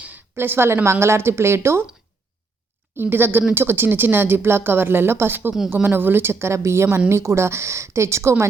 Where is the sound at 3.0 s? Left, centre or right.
Right.